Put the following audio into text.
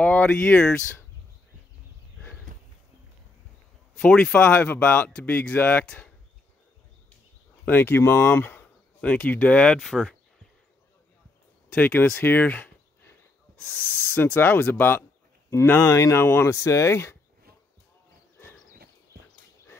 Lot of years. 45 about, to be exact. Thank you, Mom. Thank you, Dad, for taking us here since I was about 9, I want to say.